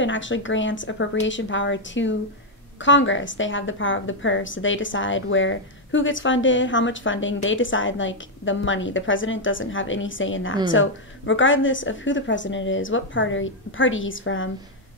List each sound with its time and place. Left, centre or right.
0.0 s a woman's voice: left